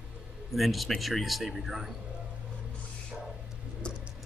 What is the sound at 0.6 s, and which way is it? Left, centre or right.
A man's voice, centre.